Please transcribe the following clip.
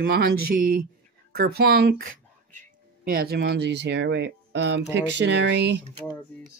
Jumanji, Kerplunk. Yeah, Jumanji's here. Wait. Pictionary. Some Barbies.